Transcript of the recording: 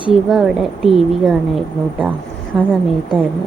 ശിവ അവിടെ TV കാണായിരുന്നു കേട്ടോ. ആ സമയത്തായിരുന്നു.